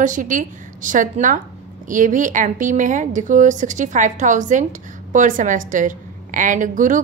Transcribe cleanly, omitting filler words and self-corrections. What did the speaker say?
University Satna, ये भी MP में है, देखो 65,000 पर semester. And Guru.